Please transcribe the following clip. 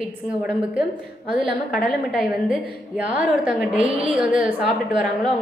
பெனிஃபிட்ஸுங்க உடம்புக்கு. அதுவும் இல்லாமல் கடலை மிட்டாய் வந்து யார் ஒருத்தவங்க டெய்லி வந்து அதை சாப்பிட்டுட்டு வராங்களோ.